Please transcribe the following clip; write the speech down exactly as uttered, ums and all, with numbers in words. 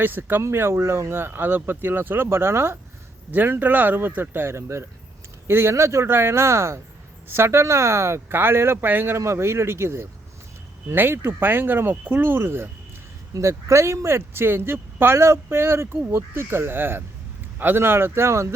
வயசு கம்மியாக உள்ளவங்க அதை பற்றியெல்லாம் சொல்ல, பட் ஆனால் ஜென்ரலாக அறுபத்தெட்டாயிரம் பேர். இது என்ன சொல்கிறாங்கன்னா, சடனாக காலையில் பயங்கரமாக வெயில் அடிக்குது, நைட்டு பயங்கரமாக குளிருது. இந்த கிளைமேட் சேஞ்சு பல பேருக்கு ஒத்துக்கலை. அதனால தான் வந்து.